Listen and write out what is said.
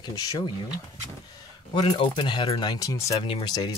I can show you what an open header 1970 Mercedes